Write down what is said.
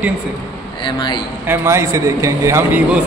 Team से? MI। MI से देखेंगे हम, वीवो।